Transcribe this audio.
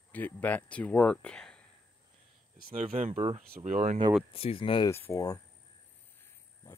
Get back to work. It's November, so we already know what season that is for. My